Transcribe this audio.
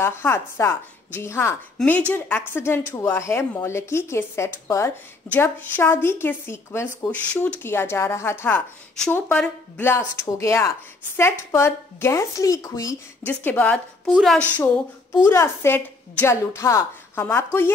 हादसा। जी हां, major accident हुआ है मौलकी के सेट पर जब शादी के सीक्वेंस को शूट किया जा रहा था। शो पर ब्लास्ट हो गया, सेट पर गैस लीक हुई, जिसके बाद पूरा शो, पूरा सेट जल उठा। हम आपको ये